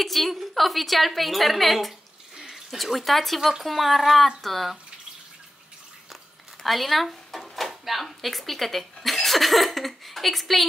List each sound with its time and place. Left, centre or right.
0.0 s a woman's voice: centre
2.3 s water: centre
2.8 s a woman's voice: centre
6.6 s speech: centre